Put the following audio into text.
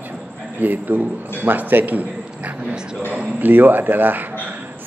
yaitu Mas Ceki. Nah, beliau adalah